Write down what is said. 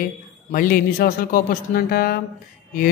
మళ్ళీ ఎన్ని సంవత్సరాలు కాపు వస్తుందంట?